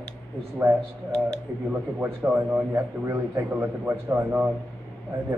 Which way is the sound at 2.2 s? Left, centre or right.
Right.